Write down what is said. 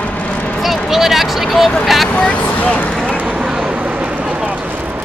So will it actually go over backwards? No, it's not. Impossible.